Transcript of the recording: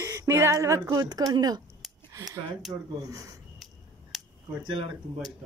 ನಿರಾಳವಾಗಿ ಕೂತ್ಕೊಂಡು. ಪ್ಯಾಂಟ್ ನೋಡ್ಕೊಂಡು ಕೊಚ್ಚಲ್ ಆಡಕ್ ತುಂಬಾ ಇಷ್ಟ.